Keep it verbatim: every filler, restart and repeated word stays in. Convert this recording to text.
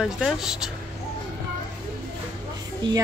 Deszcz. I ja.